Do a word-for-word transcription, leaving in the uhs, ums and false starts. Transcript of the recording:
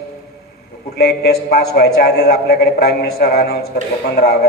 कुठल्याही test pass व्हायच्या आधीच आपल्याकडे prime minister announce करतो पंधरा ऑगस्ट.